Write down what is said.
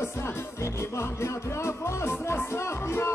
Inima mea voastră.